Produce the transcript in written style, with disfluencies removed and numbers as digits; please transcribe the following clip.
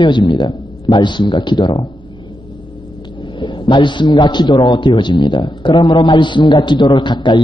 되어집니다. 말씀과 기도로. 말씀과 기도로 되어집니다. 그러므로 말씀과 기도를 가까이.